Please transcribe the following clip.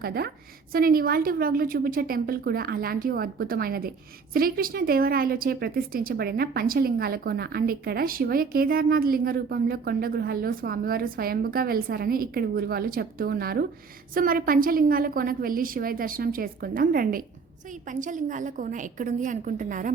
కదా. సో నేను ఇవాల్టి వ్లాగ్లో చూపించే టెంపుల్ కూడా అలాంటి ఓ అద్భుతమైనదే. శ్రీకృష్ణ దేవరాయలచే ప్రతిష్ఠించబడిన పంచలింగాల కోన. అండ్ ఇక్కడ శివయ్య కేదార్నాథ్ లింగ రూపంలో కొండ గృహాల్లో స్వామివారు స్వయంభుగా వెలిసారని ఇక్కడ ఊరి వాళ్ళు చెప్తూ ఉన్నారు. సో మరి పంచలింగాల కోనకు వెళ్ళి శివయ్య దర్శనం చేసుకుందాం రండి. సో ఈ పంచలింగాల కోన ఎక్కడుంది అనుకుంటున్నారా?